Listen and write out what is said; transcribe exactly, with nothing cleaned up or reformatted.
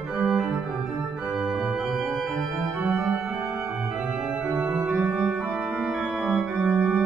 (no speech)